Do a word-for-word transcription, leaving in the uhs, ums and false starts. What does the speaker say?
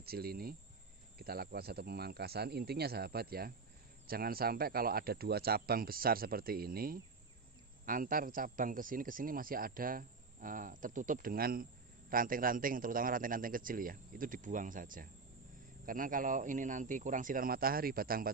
Kecil ini kita lakukan satu pemangkasan. Intinya sahabat ya, jangan sampai kalau ada dua cabang besar seperti ini, antar cabang ke sini ke sini masih ada uh, tertutup dengan ranting-ranting, terutama ranting-ranting kecil ya, itu dibuang saja. Karena kalau ini nanti kurang sinar matahari, batang-batang.